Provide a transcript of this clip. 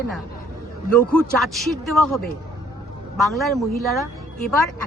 না, লঘু চার্জশিট দেওয়া হবে। বাংলার মহিলারা এবার।